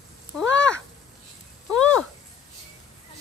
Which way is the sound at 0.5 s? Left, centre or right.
Left.